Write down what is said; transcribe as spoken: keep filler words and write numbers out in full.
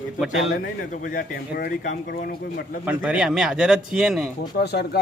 Material નહીં ને તો પછી આ ટેમ્પરરી કામ કરવાનો કોઈ મતલબ પણ ફરી અમે હાજર જ છીએ ને. ખોટો સરકાર.